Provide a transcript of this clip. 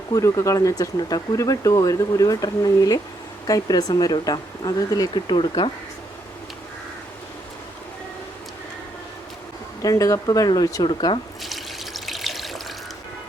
കുരുവൊക്കെ കളഞ്ഞ് വെച്ചിട്ടുണ്ട് കേട്ടോ. കുരു വെട്ട് പോകരുത്. കുരു വെട്ടിട്ടുണ്ടെങ്കിൽ കയ്പ്പ് രസം വരും കേട്ടോ. അത് ഇതിലേക്ക് ഇട്ട് കൊടുക്കുക. 2 കപ്പ് വെള്ളം ഒഴിച്ച് കൊടുക്കുക.